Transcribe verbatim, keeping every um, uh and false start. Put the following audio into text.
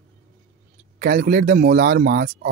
Calculate the molar mass.